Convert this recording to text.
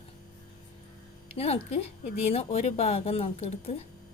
ഇനി നമുക്ക് ഇതിൽ നിന്ന് ഒരു ഭാഗം നമുക്കെടുത്ത്